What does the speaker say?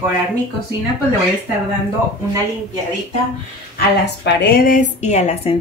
Decorar mi cocina, pues le voy a estar dando una limpiadita a las paredes y a las